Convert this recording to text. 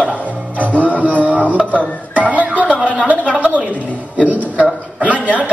56. അണ്ണൻ പറയുന്നത്? അണ്ണന് കണക്കൊന്നും അറിയത്തില്ലേ? എന്ത്? അണ്ണാ ഞാൻ.